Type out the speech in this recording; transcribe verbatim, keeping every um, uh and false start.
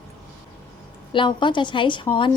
เราก็จะใช้ช้อน